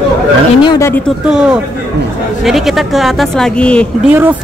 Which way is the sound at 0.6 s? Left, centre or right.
Centre.